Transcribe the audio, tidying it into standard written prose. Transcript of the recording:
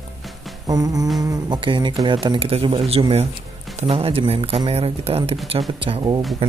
Oke, ini kelihatan, kita coba zoom ya. Tenang aja men, kamera kita anti pecah-pecah. Oh, bukan.